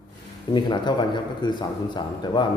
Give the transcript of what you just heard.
จะมีขนาดเท่ากันครับก็คือ3คูณ3แต่ว่า